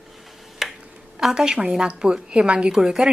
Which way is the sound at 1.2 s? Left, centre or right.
Centre.